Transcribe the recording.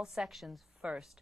Sections first.